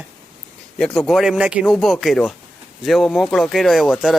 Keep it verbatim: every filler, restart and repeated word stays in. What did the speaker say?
એક તો ઘોડીમાં નાખીને ઊભો કર્યો, જેવો મોકળો કર્યો એવો તરત.